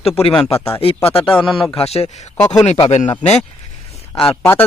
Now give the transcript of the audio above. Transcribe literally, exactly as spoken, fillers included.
পরিমাণ পাতা, এই পাতাটা অন্যান্য ঘাসে কখনোই পাবেন না আপনি। আর পাতা।